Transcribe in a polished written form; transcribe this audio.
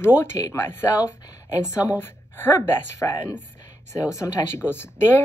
Rotate myself and some of her best friends. So sometimes she goes to their